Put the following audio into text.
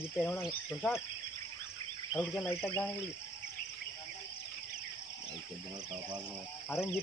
Jeep එනවනම් ප්‍රසාද් අර උඩ කියන ලයිට් එකක් ගහන්න කියලා. ලයිට් එක දෙනවා තව පාගනවා. අරන්.